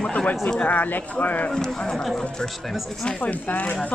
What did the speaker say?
Mo to work with Alex or ano ba? First time. Ah, first time.